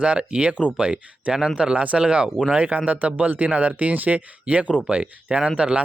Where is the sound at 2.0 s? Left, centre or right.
Right.